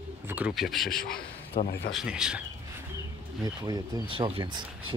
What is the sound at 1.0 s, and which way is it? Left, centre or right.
Speech, left.